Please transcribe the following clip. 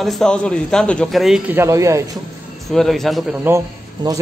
Han estado solicitando, yo creí que ya lo había hecho, estuve revisando, pero no. No se